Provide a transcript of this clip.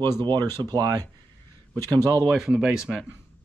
Was the water supply, which comes all the way from the basement.